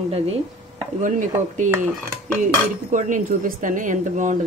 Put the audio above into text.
ఉంటుంది. ఇదిగోండి మీకు ఒకటి విరిపి కూడా నేను చూపిస్తాను ఎంత బాగుంటుంది.